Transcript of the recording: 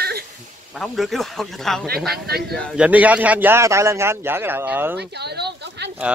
Mà không được cái bao cho tao. Dình đi Khanh, Khanh giở hai tay lên Khanh, giở cái đầu. Ừ. Trời luôn cậu Khanh.